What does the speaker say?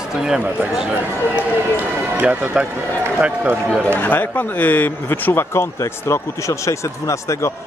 Tu nie ma, także ja to tak to odbieram. A jak pan wyczuwa kontekst roku 1612?